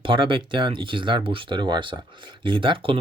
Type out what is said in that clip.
Para bekleyen ikizler burçları varsa, lider konum.